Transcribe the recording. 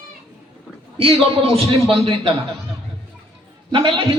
ಈಗ ಒಬ್ಬ ಮುಸ್ಲಿಂ ಬಂಧು ಇದ್ದಾನ. ನಮ್ಮೆಲ್ಲ.